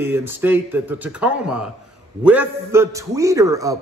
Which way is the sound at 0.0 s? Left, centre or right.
Centre.